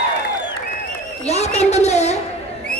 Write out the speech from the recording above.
ಯಾಕಂತಂದ್ರೆ.